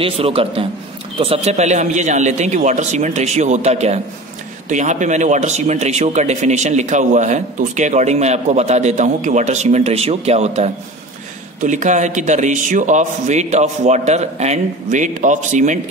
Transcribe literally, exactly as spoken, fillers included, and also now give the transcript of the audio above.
शुरू करते हैं। तो सबसे पहले हम ये जान लेते हैं कि water cement ratio होता क्या है। तो यहाँ पे मैंने water cement ratio का डेफिनेशन लिखा हुआ है, तो उसके अकॉर्डिंग मैं आपको बता देता हूँ कि water cement ratio क्या होता है। तो लिखा है कि the ratio of weight of water and weight of cement।